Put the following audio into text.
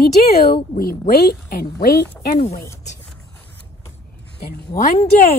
We do, we wait and wait and wait. Then one day,